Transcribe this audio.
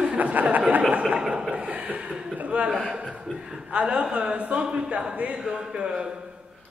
Voilà. Alors, sans plus tarder, donc,